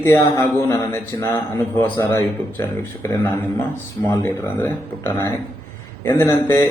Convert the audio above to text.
ಪ್ರೀತಿಯ ಹಾಗೂ ನನ್ನ ನೆಚ್ಚಿನ ಅನುಭವ ಸಾರ ಯೂಟ್ಯೂಬ್ ಚಾನಲ್ ವೀಕ್ಷಕರೇ, ನಾನು ನಿಮ್ಮ ಸ್ಮಾಲ್ ಲೀಡರ್ ಅಂದರೆ ಪುಟ್ಟನಾಯಕ್. ಎಂದಿನಂತೆ.